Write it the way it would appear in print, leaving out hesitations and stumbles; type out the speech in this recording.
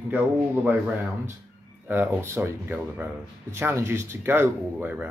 You can go all the way round, or sorry, you can go all the way round. The challenge is to go all the way round.